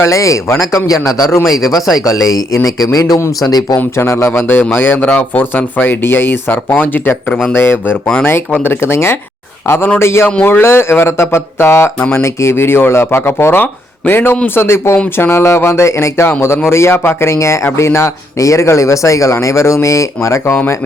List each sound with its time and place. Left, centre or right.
0.0 s speech: left
0.9 s a man's voice: left
3.4 s speech: left
3.9 s speech: left